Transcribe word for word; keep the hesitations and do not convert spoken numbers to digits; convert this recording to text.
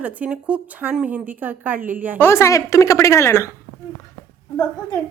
हिने खूप छान मेहंदी का- काढलेली आहे. ओ साहेब, तुम्ही कपडे घाला ना. बघू दे.